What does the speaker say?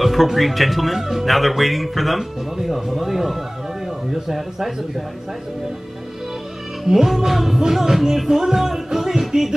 Appropriate gentlemen. Now they're waiting for them.